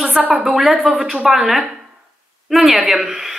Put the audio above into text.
Że zapach był ledwo wyczuwalny. No nie wiem.